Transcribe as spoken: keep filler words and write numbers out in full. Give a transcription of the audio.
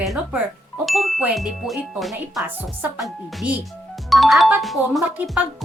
Developer o kung pwede po ito na ipasok sa Pag-IBIG. Pang-apat po, makipag